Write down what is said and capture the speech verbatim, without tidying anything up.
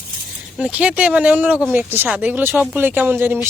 মানে খেতে মানে অন্যরকমই একটা স্বাদ। এগুলো সবগুলোই কেমন জানি মিষ্টি।